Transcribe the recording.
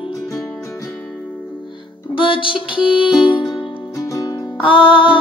But you keep all.